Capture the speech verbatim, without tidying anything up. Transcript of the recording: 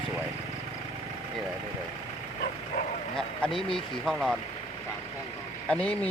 สวย นี่เลยนี่เลย นะฮะอันนี้มีกี่ห้องนอน สามห้องนอน อันนี้มี